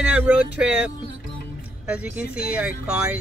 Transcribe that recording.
In our road trip, as you can see, our car